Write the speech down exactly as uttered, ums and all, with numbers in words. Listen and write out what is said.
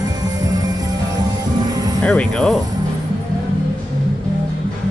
There we go.